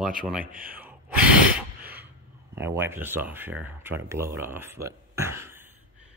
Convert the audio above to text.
Watch when I wipe this off here. I'm trying to blow it off, but.